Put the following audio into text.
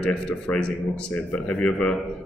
Deft at phrasing Rook said, but have you ever